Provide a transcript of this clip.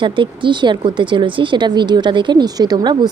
সাথে কী শেয়ার করতে চলেছি সেটা ভিডিওটা দেখে নিশ্চয়ই তোমরা বুঝতে।